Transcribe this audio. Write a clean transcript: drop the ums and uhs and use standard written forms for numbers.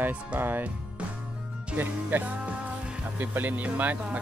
Guys, bye. Okay guys. Apa yang paling nikmat.